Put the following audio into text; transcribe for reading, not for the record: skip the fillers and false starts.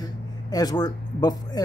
As we're